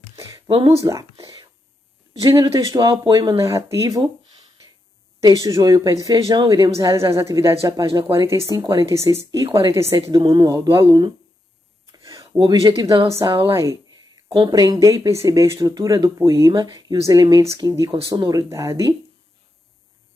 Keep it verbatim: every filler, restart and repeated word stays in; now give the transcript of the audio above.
Vamos lá. Gênero textual, poema narrativo, texto João e o Pé de Feijão. Iremos realizar as atividades da página quarenta e cinco, quarenta e seis e quarenta e sete do Manual do Aluno. O objetivo da nossa aula é compreender e perceber a estrutura do poema e os elementos que indicam a sonoridade.